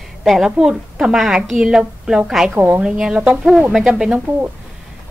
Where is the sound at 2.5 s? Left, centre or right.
Right.